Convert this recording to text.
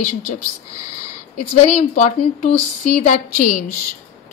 Relationships. It's very important to see that change.